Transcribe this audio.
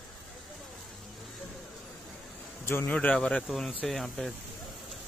जो new driver है तो उनसे यहाँ पे।